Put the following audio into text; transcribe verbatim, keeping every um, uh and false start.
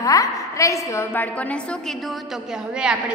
રહીશું. હવે બાળકોને શું કીધું? તો કે હવે આપણે.